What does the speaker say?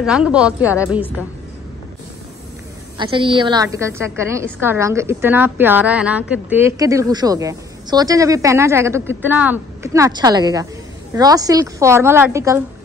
रंग बहुत प्यारा है भाई इसका। अच्छा जी, ये वाला आर्टिकल चेक करें, इसका रंग इतना प्यारा है ना कि देख के दिल खुश हो गया। सोचें जब ये पहना जाएगा तो कितना कितना अच्छा लगेगा। Raw silk formal article.